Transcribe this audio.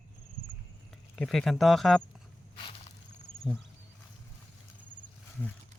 เก็บเห็ดกันต่อครับ